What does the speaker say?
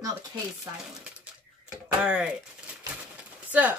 No, the K is silent. Alright. So,